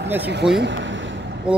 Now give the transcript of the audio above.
Nice and clean.